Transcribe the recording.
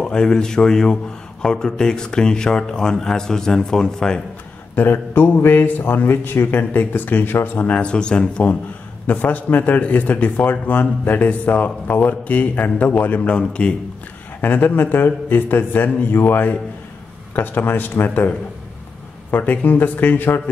I will show you how to take screenshot on Asus Zenfone 5. There are two ways on which you can take the screenshots on Asus Zenfone. The first method is the default one, that is the power key and the volume down key. Another method is the ZenUI customized method. For taking the screenshot